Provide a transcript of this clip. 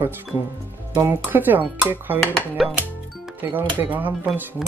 가지고 너무 크지 않게 가위로 그냥 대강대강 한 번씩만.